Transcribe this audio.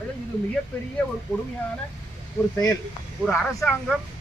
இது மிகப்பெரிய ஒரு கொடுமையான ஒரு செயல். ஒரு அரசாங்கம்.